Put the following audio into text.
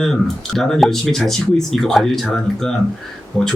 나는 열심히 잘 씻고 있으니까 관리를 잘하니까 뭐.